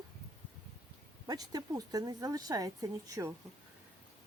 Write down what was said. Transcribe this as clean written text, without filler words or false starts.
Бачите, пусто, не залишається нічого.